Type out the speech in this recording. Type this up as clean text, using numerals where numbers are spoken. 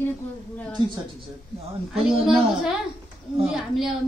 ठिक छ, ठिक छ। अनि परिवारमा हामीले।